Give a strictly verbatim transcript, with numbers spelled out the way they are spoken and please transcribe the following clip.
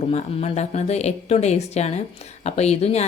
ഉമ്മ ഉണ്ടാക്കുന്നത് ഏറ്റവും ടേസ്റ്റാണ്. അപ്പോൾ ഇതും ഞാൻ.